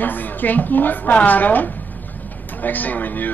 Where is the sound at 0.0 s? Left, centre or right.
Left.